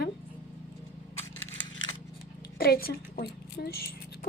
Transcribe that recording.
Третє. Ой, у мене щось.